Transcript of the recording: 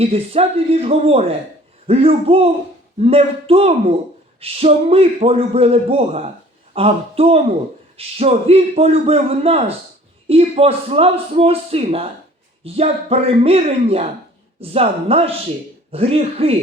І 10-й вірш говорить: любов не в тому, що ми полюбили Бога, а в тому, що Він полюбив нас і послав свого Сина як примирення за наші гріхи.